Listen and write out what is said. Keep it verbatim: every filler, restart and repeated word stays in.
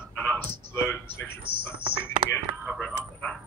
And that will slow to make sure it's sinking in, cover it up like that.